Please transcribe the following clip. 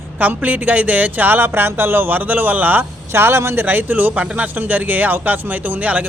కంప్లీట్గా అయితే చాలా ప్రాంతాల్లో వరదల వల్ల చాలామంది రైతులు పంట నష్టం జరిగే అవకాశం అయితే ఉంది. అలాగే.